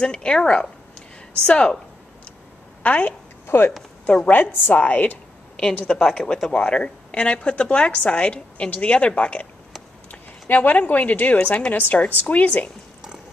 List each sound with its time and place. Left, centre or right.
0.0 s speech: centre
2.8 s speech: left
3.4 s speech: left
4.1 s speech: left
4.7 s speech: left
5.9 s a woman's voice: centre; by 9.5 s left
10.5 s speech: left